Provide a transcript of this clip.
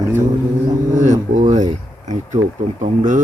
เด้อปู่เอ้ย ให้โชคตรงๆ เด้